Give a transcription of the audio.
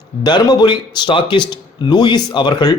Dharmapuri stockist Lewis அவர்கள்.